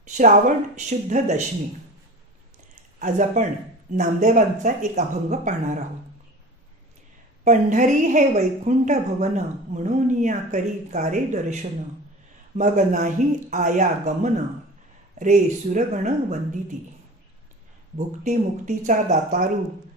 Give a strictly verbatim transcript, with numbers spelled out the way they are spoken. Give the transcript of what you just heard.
श्रावण शुद्ध दशमी. आज आपण नामदेवांचा एक अभंग पाहणार आहोत. पंढरी हे वैकुंठ भवन, म्हणून या करी कारे दर्शन, मग नाही आया गमन रे सुरगण वंदिती. भुक्ती मुक्तीचा दातारू.